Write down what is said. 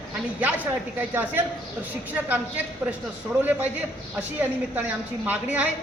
आणि या शाळा टिकायच्या असेल तर शिक्षकांचे प्रश्न सोडवले पाहिजे, अशी या निमित्ताने आमची मागणी आहे.